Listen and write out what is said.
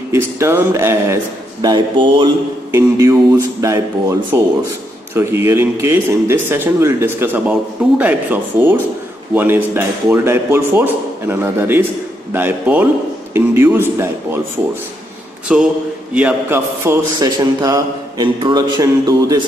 is termed as dipole induced dipole force. So here in case in this session we'll discuss about two types of force. One is dipole dipole force and another is dipole induced dipole force. So ये आपका first session था, introduction to this.